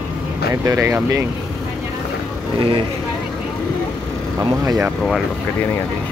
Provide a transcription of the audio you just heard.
La gente bregan bien. Vamos allá a probar los que tienen aquí.